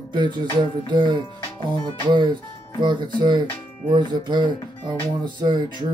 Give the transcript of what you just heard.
Bitches every day on the place, fucking say words that pay. I wanna say true.